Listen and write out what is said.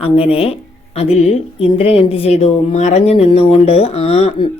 അങ്ങനെ അതിൽ ഇന്ദ്രൻ എന്ത് ചെയ്തു? മറഞ്ഞു നിന്നുകൊണ്ട് ആ